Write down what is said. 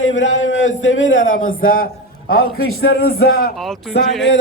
İbrahim Özdemir aramızda. Alkışlarınızla Altıncı sahneye.